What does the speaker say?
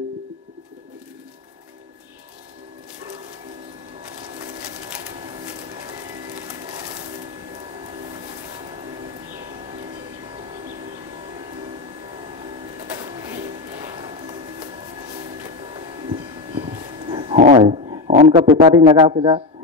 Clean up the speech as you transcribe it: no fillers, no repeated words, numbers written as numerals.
ᱦᱚᱸᱜᱼᱚᱭ ᱚᱱᱠᱟ ᱯᱮᱯᱟᱨᱤᱧ ᱞᱟᱜᱟᱣ ᱠᱮᱫᱟ᱾